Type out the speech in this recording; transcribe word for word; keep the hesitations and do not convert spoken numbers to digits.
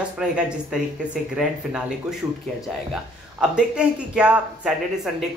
रहेगा जिस तरीके से ग्रैंड फिनाले को शूट किया जाएगा। अब देखते हैं कि क्या सैटरडे संडे।